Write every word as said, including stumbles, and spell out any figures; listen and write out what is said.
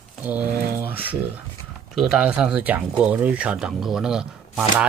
哦，是，这个大概上次讲过，我就讲过那个马达。